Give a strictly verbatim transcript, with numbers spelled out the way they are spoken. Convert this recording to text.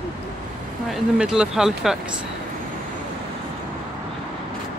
Right in the middle of Halifax.